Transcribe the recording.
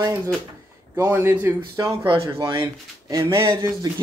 Lanes going into Stonecrusher's lane and manages to